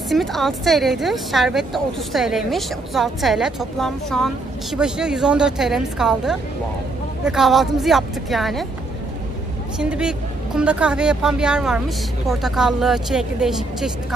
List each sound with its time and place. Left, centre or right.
0.1 s speech: centre
9.8 s speech: centre